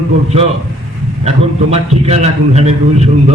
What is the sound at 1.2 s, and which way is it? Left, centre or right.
A man's voice, centre.